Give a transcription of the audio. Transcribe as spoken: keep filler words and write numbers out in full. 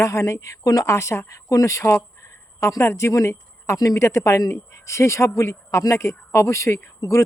হয় নাই, কোনো আশা, কোনো শখ আপনার জীবনে আপনি মেটাতে পারেননি, সেই সবগুলি আপনাকে অবশ্যই গুরুত্ব।